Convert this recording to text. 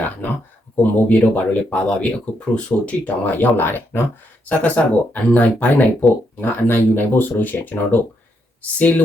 နော်အခုမိုးဗြဲတို့ဘာတို့လည်းပါသွားပြီ။အခု Hpruso ထိတောင်မှရောက်လာတယ်နော်စကစကိုအနိုင်ပိုင်းနိုင်ဖို့ငါအနိုင်ယူနိုင်ဖို့ဆိုလို့ရှိရင်ကျွန်တော်တို့စေ။